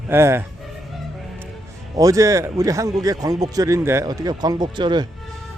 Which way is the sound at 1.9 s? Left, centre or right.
Centre.